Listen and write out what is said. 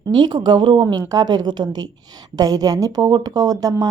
నీకు గౌరవం ఇంకా పెరుగుతుంది. ధైర్యాన్ని పోగొట్టుకోవద్దమ్మా.